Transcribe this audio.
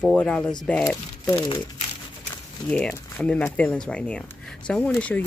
$4 back, but yeah, I'm in my feelings right now. So I want to show you.